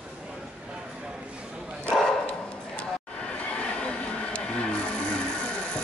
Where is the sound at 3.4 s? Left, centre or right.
Left.